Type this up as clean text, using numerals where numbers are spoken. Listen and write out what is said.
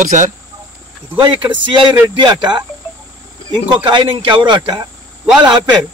Sir ఇదిగో ఇక్కడ CI Reddy అట, ఇంకొక ఆయన ఇంకెవరో అట, వాళ్ళు ఆపారు.